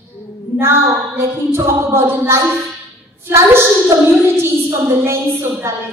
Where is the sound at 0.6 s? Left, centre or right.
Right.